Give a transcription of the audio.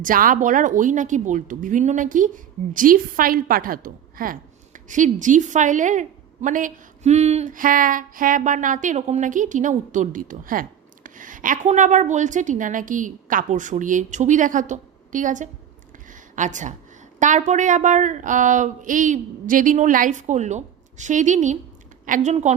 যা বলার ওই নাকি বলতো, বিভিন্ন নাকি জিপ ফাইল পাঠাতো। হ্যাঁ, সেই জিপ ফাইলের মানে হুম, হ্যাঁ, হ্যাঁ বা নাতে এরকম নাকি টিনা উত্তর দিত। হ্যাঁ, এখন আবার বলছে টিনা নাকি কাপড় সরিয়ে ছবি দেখাতো, ঠিক আছে। আচ্ছা, তারপরে আবার এই যেদিন ও লাইভ করলো সেই দিনই একজন।